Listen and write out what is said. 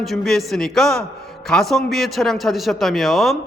준비했으니까 가성비의 차량 찾으셨다면.